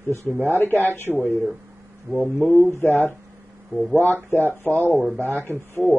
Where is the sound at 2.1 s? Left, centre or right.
Centre.